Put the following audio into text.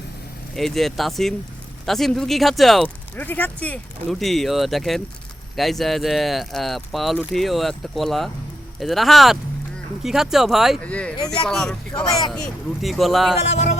এই যে তাসিম, তাসিম তুমি কি খাচ্ছ? রুটি খাচ্ছি। রুটি। ও দেখেন গাইস, এই যে পাউরুটি ও একটা কলা। এই যে রাহাত, তুমি কি খাচ্ছ ভাই? এই যে সবাই একই। রুটি কলা। বড়।